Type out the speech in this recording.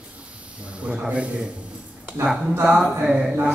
Pues a ver qué. La Junta, la